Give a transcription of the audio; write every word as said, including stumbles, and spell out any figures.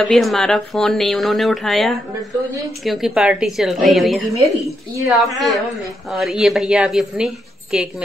अभी हमारा फोन नहीं उन्होंने उठाया क्योंकि पार्टी चल रही है भैया। मेरी ये आपकी है मम्मी। और ये भैया अभी अपने केक में।